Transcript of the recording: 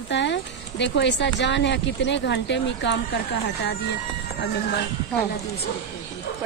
है। देखो ऐसा जान है, कितने घंटे में काम करके हटा दिए। और मेहमान। हाँ। 200 रुपये।